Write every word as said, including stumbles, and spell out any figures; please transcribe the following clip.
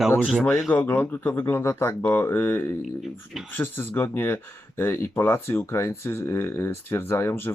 Że Znaczy, z mojego oglądu to wygląda tak, bo y, wszyscy zgodnie y, i Polacy, i Ukraińcy y, y, stwierdzają, że